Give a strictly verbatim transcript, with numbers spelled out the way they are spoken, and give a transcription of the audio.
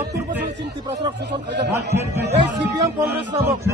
সত্তর বছর চিন তিপ্রাসারক শোষণ খাইজাক এই সিপিএম কংগ্রেস নামক।